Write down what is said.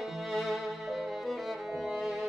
(no speech)